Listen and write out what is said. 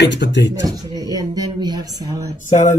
White potato. Mashed potato. And then we have salad. Salad.